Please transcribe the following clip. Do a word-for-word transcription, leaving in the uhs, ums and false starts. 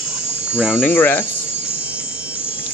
Ground and grass.